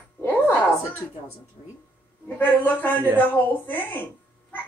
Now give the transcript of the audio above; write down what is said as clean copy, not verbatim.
Yeah. I said 2003. You better look under the whole thing.